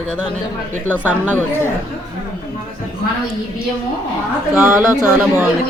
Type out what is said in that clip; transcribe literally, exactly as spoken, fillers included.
కదా అని ఇట్లా సన్నగా వచ్చేది. మనం ఈ బియ్యము చాలా చాలా బాగుంది.